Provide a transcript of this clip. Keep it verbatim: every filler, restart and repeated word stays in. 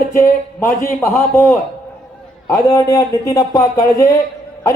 चे माजी महापौर आदरणीय नितीनप्पा काळजे. आणि.